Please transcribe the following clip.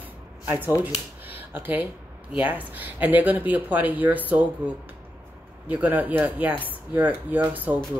I told you. Okay? Yes. And they're going to be a part of your soul group. You're going to, yes, your soul group.